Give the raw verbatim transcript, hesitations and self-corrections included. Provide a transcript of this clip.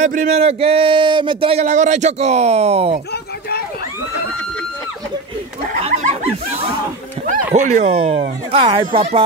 El primero que me traiga la gorra de Choco. Julio. Ay, papá.